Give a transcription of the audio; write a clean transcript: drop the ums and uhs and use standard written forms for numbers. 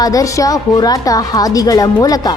ಆದರ್ಶ ಹೋರಾಟ ಹಾದಿಗಳ ಮೂಲಕ.